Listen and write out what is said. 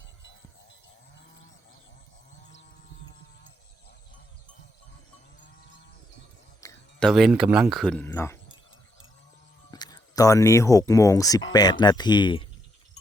ตะเว็นกำลังขึ้นเนาะ ตอนนี้ 6 โมง 18 นาที